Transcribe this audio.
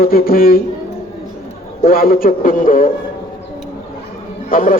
অতিথি ও আলোচকবৃন্দ, আমরা।